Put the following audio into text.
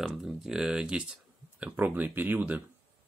Там есть пробные периоды.